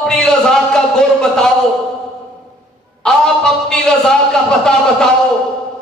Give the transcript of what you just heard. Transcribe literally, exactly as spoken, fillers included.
अपनी रजा का गुर बताओ, आप अपनी रजा का पता बताओ।